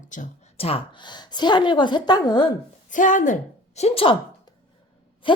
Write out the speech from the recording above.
자, 새하늘과 새 땅은 새하늘, 신천, 새